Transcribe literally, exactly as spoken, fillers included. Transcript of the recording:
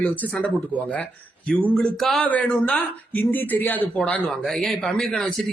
வச்சு சண்டை போட்டுக்குவாங்க. இவங்களுக்கா வேணும்னா ஹிந்தி தெரியாது போடான்னு வாங்க. ஏன் இப்ப அமீர் கானை வச்சுட்டு?